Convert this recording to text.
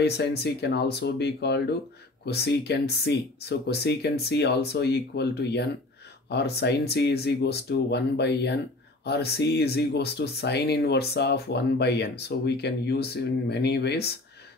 Sin C can also be called cosecant C. So cosecant C also equal to n, or sin C is equals to 1 by n, or C is equals to sin inverse of 1 by n. So we can use in many ways.